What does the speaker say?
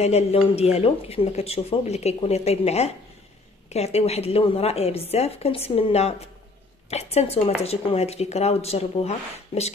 على اللون ديالو كيف ما كتشوفوا بلي كيكون يطيب معاه، كيعطي واحد اللون رائع بزاف. كنتمنى حتى نتوما تعجبكم هذه الفكرة وتجربوها باش.